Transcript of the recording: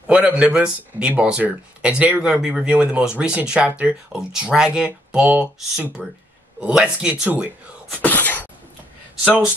What up, Nibbas? D-Balls here. And today we're going to be reviewing the most recent chapter of Dragon Ball Super. Let's get to it. So,